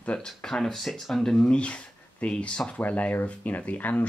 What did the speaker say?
that kind of sits underneath the software layer of, you know, the